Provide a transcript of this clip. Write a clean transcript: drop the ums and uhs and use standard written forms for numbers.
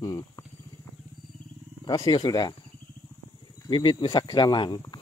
Berhasil sudah. Bibit Usak Kidaman.